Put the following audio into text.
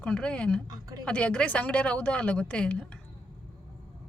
ಕೊಂಡ್ರೆ ಏನು? ಅದು ಎಗ್ ರೈಸ್ ಅಂಗಡಿಯಾರ ಹೌದಾ ಅಲ್ಲ ಗೊತ್ತೇ ಇಲ್ಲ.